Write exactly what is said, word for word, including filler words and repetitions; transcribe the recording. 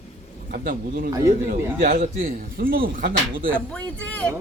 감당 못 오는 아, 사람이라고. 요즘이야. 이제 알겠지? 술 먹으면 감당 못 해. 안 보이지?